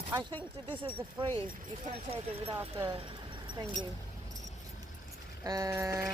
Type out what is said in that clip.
I think that this is the free. You can take it without the thingy.